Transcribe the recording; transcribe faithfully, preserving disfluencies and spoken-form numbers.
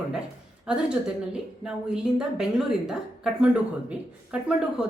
ಅದ್ರ ಜೊತೆಯಲ್ಲಿ ನಾವು ಇಲ್ಲಿಂದ ಬೆಂಗಳೂರಿಂದ ಕಠ್ಮಂಡುಗೆ ಹೋದ್ವಿ. ಕಠ್ಮಂಡುಗೆ ಹೋದ.